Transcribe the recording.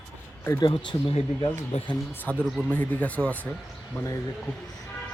এটা হচ্ছে মেহেদি গাছ, দেখেন ছাদের উপর মেহেদি গাছও আছে, মানে এই যে খুব।